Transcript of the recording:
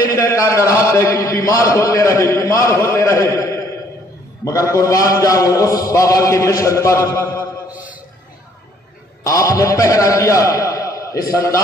देखा न रात देखी, बीमार होते रहे, बीमार होते रहे, मगर कुर्बान जाओ उस बाबा के मिशन पर आपने पहरा दिया। इस अंदाज।